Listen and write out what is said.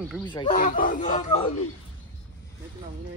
Bruise right there.